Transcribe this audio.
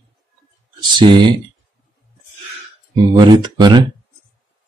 से वृत्त पर।